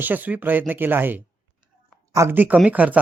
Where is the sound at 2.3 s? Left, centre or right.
Right.